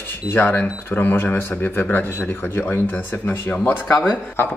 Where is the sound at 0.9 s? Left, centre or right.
Left.